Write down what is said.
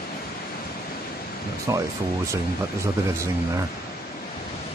It's not a full zoom, but there's a bit of zoom there.